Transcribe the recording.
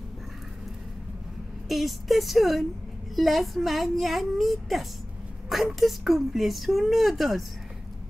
Estas son las mañanitas. ¿Cuántos cumples? ¿Uno o dos?